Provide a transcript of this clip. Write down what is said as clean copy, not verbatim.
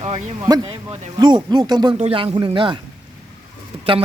ออกอยู่หม้องใดบ่ได้เว้า ลูกต้องเบิ่งตัวอย่างผู้หนึ่งเด้อ จำ